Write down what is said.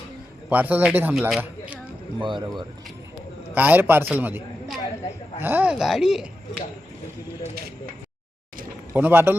पार्सलसाठी थांबला का? बरं बरं, काय रे पार्सलमध्ये? हा गाडी आहे. कोण पाठवलं?